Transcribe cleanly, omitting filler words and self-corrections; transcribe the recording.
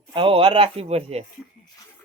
હવે વાર રાખવી પડશે.